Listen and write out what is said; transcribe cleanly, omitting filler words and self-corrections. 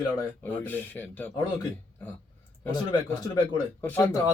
അവിടെ നാട്ടില്. അവിടെ നോക്ക്. കുറച്ചുകൂടി ബാക്ക്, കുറച്ചുകൂടി ബാക്ക് കൂടെ. കുറച്ചുകൂടി.